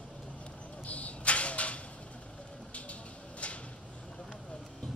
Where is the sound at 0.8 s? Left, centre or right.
Left.